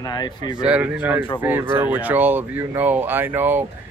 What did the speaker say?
Night Fever. Saturday Night Fever, which all of you know, I know.